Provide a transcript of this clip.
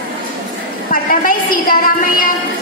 Pattabhi Sitaramayya.